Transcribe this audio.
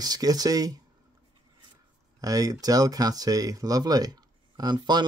Skitty, a Delcatty, lovely. And finally,